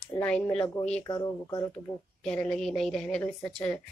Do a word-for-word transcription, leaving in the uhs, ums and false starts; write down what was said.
Line में लगो, ये करो वो करो। तो वो कहने लगी नहीं रहने दो, इससे अच्छा।